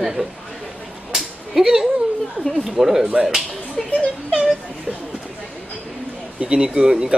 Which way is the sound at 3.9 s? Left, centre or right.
Left.